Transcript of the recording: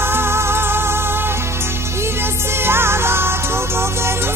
Y deseada como Jerusalén.